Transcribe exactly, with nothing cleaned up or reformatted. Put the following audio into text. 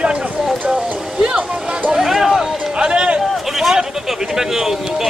Allez, on lui dit,